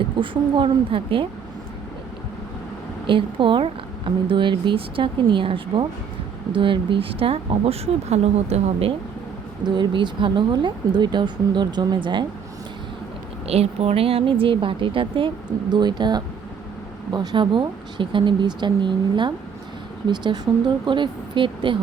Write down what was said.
কুসুম গরম থাকে। এরপর আমি দইয়ের বীজটাকে নিয়ে আসব। দইয়ের বীজটা অবশ্যই ভালো হতে হবে। দইয়ের বীজ ভালো হলে দইটাও সুন্দর জমে যায়। এরপরে আমি যে বাটিটাতে দইটা বসাবো সেখানে বীজটা নিয়ে নিলাম। বীজটা সুন্দর করে ফেটতে হবে।